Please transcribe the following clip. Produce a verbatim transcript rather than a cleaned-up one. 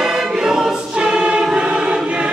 Niebios.